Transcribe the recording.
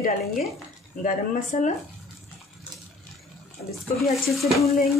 डालेंगे गरम मसाला। अब इसको भी अच्छे से भून लेंगे।